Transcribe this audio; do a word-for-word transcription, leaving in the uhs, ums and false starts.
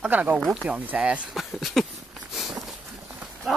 I'm gonna go whoopsie on his ass.